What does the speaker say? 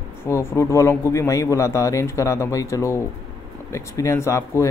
वो फ्रूट वालों को भी मैं ही बोला था, अरेंज करा था भाई चलो एक्सपीरियंस आपको है।